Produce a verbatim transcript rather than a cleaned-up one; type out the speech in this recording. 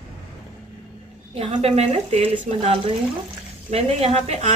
यहाँ पे मैंने तेल इसमें डाल रही हूँ। मैंने यहाँ पे।